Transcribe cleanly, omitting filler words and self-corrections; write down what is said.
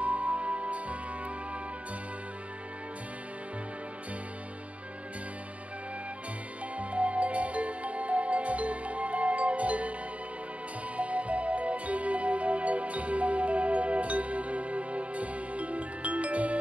(no speech)